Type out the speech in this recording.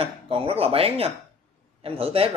Còn rất là bén nha. Em thử test.